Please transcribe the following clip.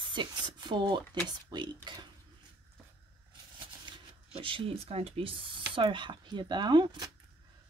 6 for this week, which she is going to be so happy about.